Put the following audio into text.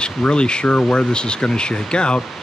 Really sure where this is going to shake out.